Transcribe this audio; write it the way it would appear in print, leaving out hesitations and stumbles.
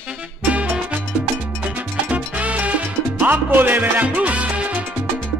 Mambo de Veracruz.